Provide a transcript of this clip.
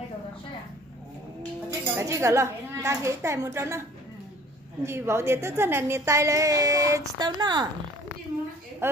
Cái gì cả lo, ta thấy tay một trong nó. Gì bảo tiền tức là nè tay lên tao nó.